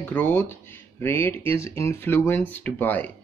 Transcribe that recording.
Growth rate is influenced by.